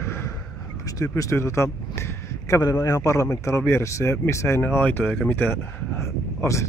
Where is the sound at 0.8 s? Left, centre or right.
Left.